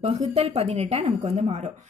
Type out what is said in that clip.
வகுத்தல் 18 நமக்கு வந்து மாறும்.